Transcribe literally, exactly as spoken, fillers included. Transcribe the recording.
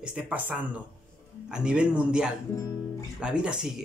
esté pasando a nivel mundial, la vida sigue.